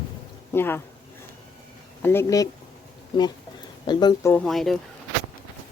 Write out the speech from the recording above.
นี่ค่ะ อันเล็กๆแม่เป็นเบิ้งโตหอยเด้อ